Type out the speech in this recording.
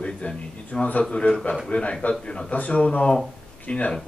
以前に1万冊売れるか売れないかっていうのは多少の気になる。